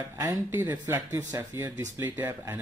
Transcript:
Anti-reflective sapphire display tab and